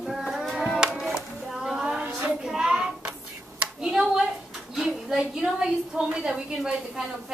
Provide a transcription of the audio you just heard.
Bird, dog, cat. You know what? You know how you told me that we can write the kind of